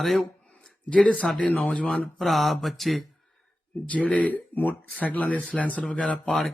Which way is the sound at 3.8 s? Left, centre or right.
Left.